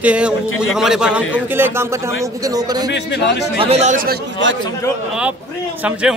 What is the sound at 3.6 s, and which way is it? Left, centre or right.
Speech, right.